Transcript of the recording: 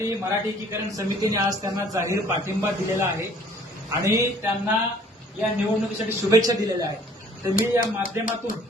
मराठी एकीकरण समितीने आज त्यांना जाहीर पाठिंबा दिलेला आहे आणि त्यांना या निवडणुकीसाठी शुभेच्छा दिलेल्या आहेत. तर मी या माध्यमातून.